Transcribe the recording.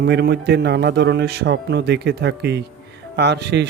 ঘুমের মধ্যে নানা ধরনের স্বপ্ন দেখে থাকি, আর সেই।